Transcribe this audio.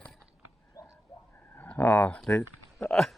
Oh, they.